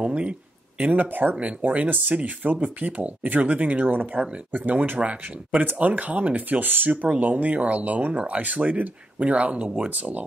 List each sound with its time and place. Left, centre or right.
0.0 s speech: right